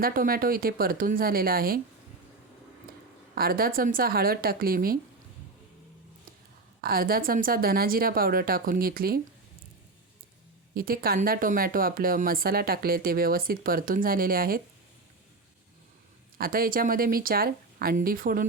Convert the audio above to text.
Tomato इथे परतून झालेला आहे. अर्धा चमचा हळद टाकली मी. अर्धा चमचा धनाजिरा पावडर टाकून घेतली. इथे कांदा टोमॅटो आपलं मसाला टाकले ते व्यवस्थित परतून झालेले आहेत. आता याच्यामध्ये मी 4 अंडी फोडून.